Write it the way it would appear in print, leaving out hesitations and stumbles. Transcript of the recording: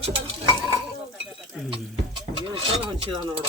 ಏನು ಹಂಚಿದ ನೋಡು.